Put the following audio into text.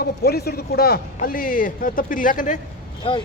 ಪೊಲೀಸರದ್ದು ಕೂಡ ಅಲ್ಲಿ ತಪ್ಪಿರಲಿಲ್ಲ. ಯಾಕಂದರೆ